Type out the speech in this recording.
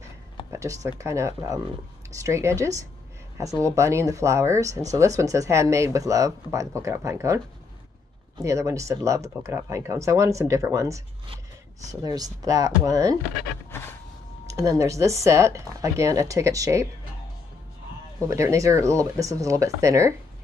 but just the kind of straight edges. Has a little bunny and the flowers. And so this one says handmade with love by the Polka Dot Pinecone. The other one just said love the Polka Dot Pinecone. So I wanted some different ones. So there's that one. And then there's this set, again, a ticket shape. A little bit different. These are a little bit, this one's a little bit thinner.